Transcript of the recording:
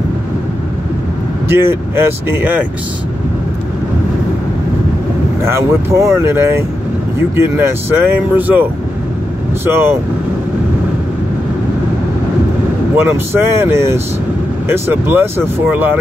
Get SEX. Not with porn, it ain't. You getting that same result. So what I'm saying is, it's a blessing for a lot of